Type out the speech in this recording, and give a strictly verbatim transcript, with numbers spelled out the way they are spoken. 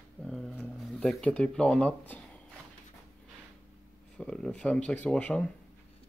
Däcket är ju planat för fem sex år sedan.